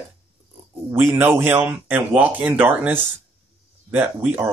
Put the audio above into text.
we know him and walk in darkness, that we are